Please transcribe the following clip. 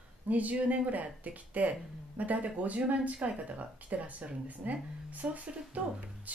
20年ぐらいやってきて、大体50万近い方が来てらっしゃるんですね。そうすると、